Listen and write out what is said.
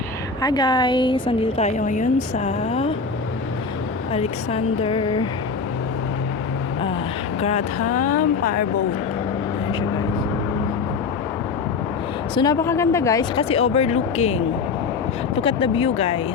Hi guys! Nandito tayo ngayon sa Alexander Graham Fireboat. Ayan siya, guys. So napakaganda, guys, kasi overlooking. Look at the view, guys.